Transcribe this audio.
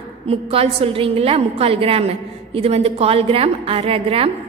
முக்கால் சொல்கிறீங்களா, முக்கால் கிராம். இது வந்து கால் கிராம், அரை கிராம்.